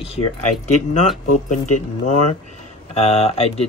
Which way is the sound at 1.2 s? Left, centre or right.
Left.